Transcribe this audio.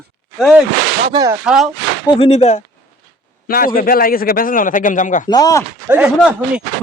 এই কাউকে খারাও, কফি নিবে? না, আজকে বেলা গেছে, বেসা যাও না, থাকলাম জামগা। না, এই যে শুনো। শুনি।